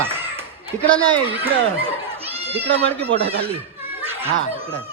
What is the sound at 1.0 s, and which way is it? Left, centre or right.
Speech, centre.